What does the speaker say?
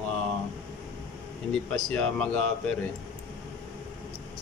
Hindi pa siya mag-upper eh.